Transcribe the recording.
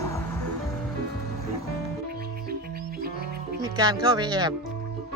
มีการเข้าไปแอบ